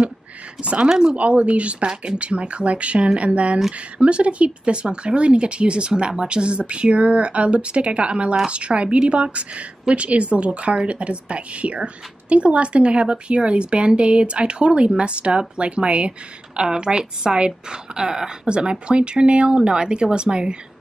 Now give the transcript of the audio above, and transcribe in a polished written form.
So I'm gonna move all of these just back into my collection, and then I'm just gonna keep this one because I really didn't get to use this one that much. This is the Pure lipstick I got in my last Try Beauty box, which is the little card that is back here. I think the last thing I have up here are these Band-Aids. I totally messed up like my right side, was it my pointer nail? No, I think it was my